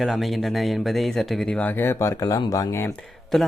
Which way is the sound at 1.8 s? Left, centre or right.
Left.